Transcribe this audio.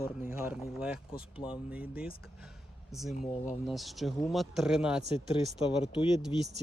Гарний, гарний легкосплавний диск. Зимова в нас ще гума. 13 300 вартує, 200.